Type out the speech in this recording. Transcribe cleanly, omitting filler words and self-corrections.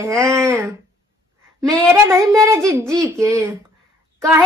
हैं, मेरे नहीं मेरे जिज्जी के। काहे?